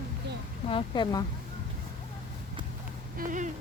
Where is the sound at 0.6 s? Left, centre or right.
Left.